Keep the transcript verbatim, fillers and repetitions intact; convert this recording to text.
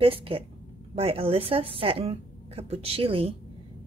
Biscuit by Alyssa Satin Cappuccilli.